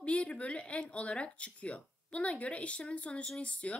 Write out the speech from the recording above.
1 bölü n olarak çıkıyor. Buna göre işlemin sonucunu istiyor.